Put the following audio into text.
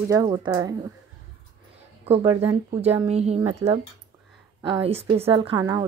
पूजा होता है। गोवर्धन पूजा में ही मतलब स्पेशल खाना।